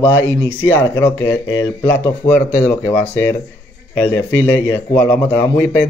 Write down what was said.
Va a iniciar, creo que el plato fuerte de lo que va a ser el desfile y el cual vamos a estar muy pendientes.